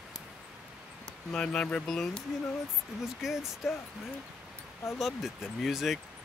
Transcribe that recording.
99 Red Balloons, you know, it was good stuff, man. I loved it. The music.